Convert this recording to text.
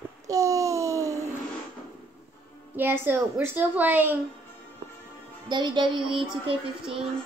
Yay! Yeah, so we're still playing WWE 2K15.